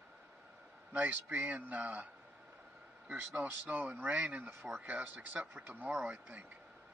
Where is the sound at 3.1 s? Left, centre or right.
Right.